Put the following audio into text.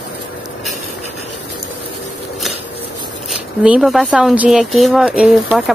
Vim pra passar um dia aqui e vou acabar.